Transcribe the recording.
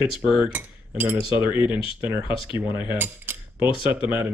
Pittsburgh, and then this other 8-inch thinner Husky one I have. Both set them at an